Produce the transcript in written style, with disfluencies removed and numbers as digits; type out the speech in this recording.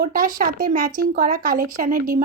ওটার সাথে ম্যাচিং করা কালেকশানের ডিমান্ড।